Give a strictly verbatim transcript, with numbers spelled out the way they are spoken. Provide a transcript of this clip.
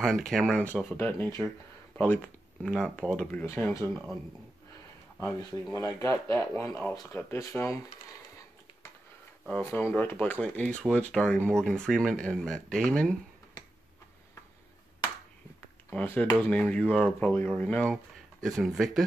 Behind the camera and stuff of that nature. Probably not Paul W S. Anderson. On obviously, when I got that one, I also got this film. A film directed by Clint Eastwood, starring Morgan Freeman and Matt Damon. When I said those names, you are probably already know. It's Invictus.